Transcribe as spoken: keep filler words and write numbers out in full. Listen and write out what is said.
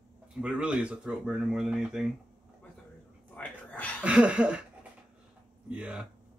But it really is a throat burner more than anything. My throat is on fire. Yeah.